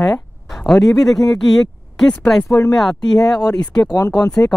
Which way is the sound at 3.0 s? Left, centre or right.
Left.